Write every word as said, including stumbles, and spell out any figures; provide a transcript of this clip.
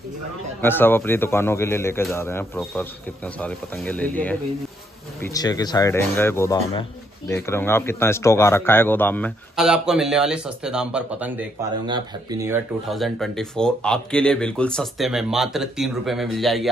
मैं सब अपनी दुकानों के लिए लेके जा रहे हैं प्रॉपर। कितने सारे पतंगे ले लिए हैं। पीछे की साइड है गोदाम है, देख रहे होंगे आप कितना स्टॉक आ रखा है गोदाम में। आज आपको मिलने वाली सस्ते दाम पर पतंग देख पा रहे होंगे आप। Happy new year two thousand twenty four आपके लिए बिल्कुल सस्ते में मात्र तीन रुपए में मिल जाएगी।